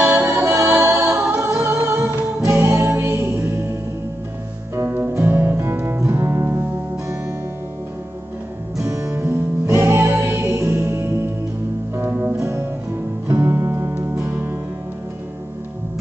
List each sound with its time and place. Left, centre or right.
0.0 s music: right
0.4 s music: right
4.7 s music: right
8.8 s music: right
12.4 s music: right